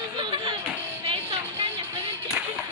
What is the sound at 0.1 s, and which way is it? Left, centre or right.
Music, right.